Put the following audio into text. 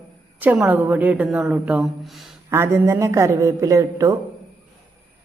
കുറച്ച് മുളക് പൊടി ഇടുന്നുള്ളൂ കേട്ടോ. ആദ്യം തന്നെ കറിവേപ്പില ഇട്ടു.